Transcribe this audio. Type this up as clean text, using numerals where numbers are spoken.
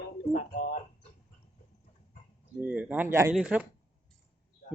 นี่ร้านใหญ่เลยครับ